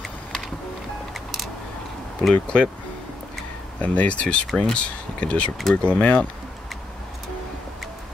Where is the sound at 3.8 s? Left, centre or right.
Left.